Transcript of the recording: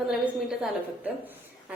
15-20 मिनिटं आलं फक्त.